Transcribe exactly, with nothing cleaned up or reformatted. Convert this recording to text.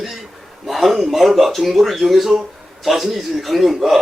많은 말과 정보를 이용해서 자신이 이제 강령과.